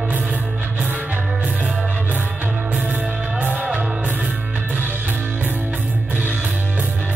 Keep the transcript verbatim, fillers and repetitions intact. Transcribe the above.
You're never so alone.